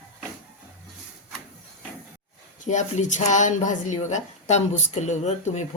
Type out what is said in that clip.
ही आपली छान भाजली बघा तांबूस कलरवर. तुम्ही.